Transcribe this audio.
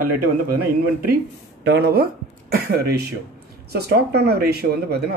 இல்லாட்டி வந்து பார்த்தீங்கன்னா inventory turnover ratio. So stock turnover ratio வந்து பார்த்தீங்கன்னா.